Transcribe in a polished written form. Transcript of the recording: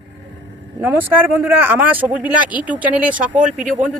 নমস্কার বন্ধুরা, আমার সবুজ বিলা ইউটিউব চ্যানেলে সকল প্রিয় বন্ধু।